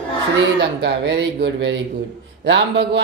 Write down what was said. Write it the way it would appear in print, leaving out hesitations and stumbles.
Sri Lanka. Very good, very good. Ram भगवान.